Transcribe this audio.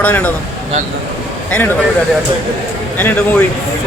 പടം എങ്ങനെയുണ്ടെന്ന്? എങ്ങനെയുണ്ട് പടം? എങ്ങനെയുണ്ട് മൂവി?